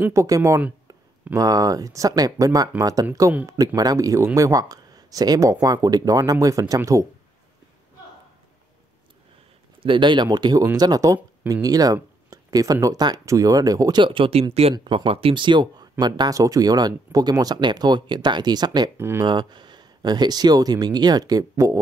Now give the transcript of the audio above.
Pokemon mà sắc đẹp bên bạn mà tấn công địch mà đang bị hiệu ứng mê hoặc sẽ bỏ qua của địch đó 50% thủ. Đây là một cái hiệu ứng rất là tốt. Mình nghĩ là cái phần nội tại chủ yếu là để hỗ trợ cho team tiên hoặc là team siêu, mà đa số chủ yếu là Pokemon sắc đẹp thôi. Hiện tại thì sắc đẹp hệ siêu thì mình nghĩ là cái bộ.